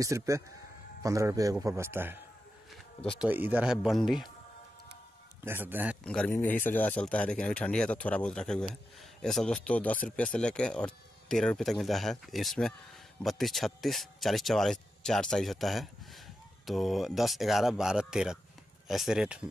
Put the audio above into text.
20 रुपये 15 रुपये एक ऊपर बचता है। दोस्तों इधर है बंडी, देख सकते हैं गर्मी में यही सब ज़्यादा चलता है, लेकिन अभी ठंडी है तो थोड़ा बहुत रखे हुए हैं। ये सब दोस्तों 10 रुपये से लेके और 13 रुपये तक मिलता है। इसमें 32, 36, 40, 44 चार साइज होता है। तो 10, 11, 12, 13 ऐसे रेट।